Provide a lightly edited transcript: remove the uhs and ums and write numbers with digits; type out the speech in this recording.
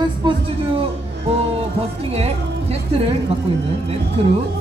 엑스포 스튜디오 버스킹의 게스트를 맡고 있는 넷크루.